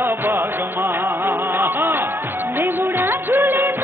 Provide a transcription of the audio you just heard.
બાગમાં. લીમડા ઝૂલે.